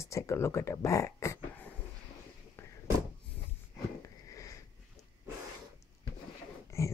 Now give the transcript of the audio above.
Take a look at the back.